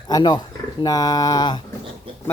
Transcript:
Ano na.